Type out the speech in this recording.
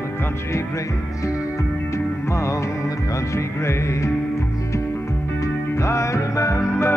The country greats, among the country greats. I remember.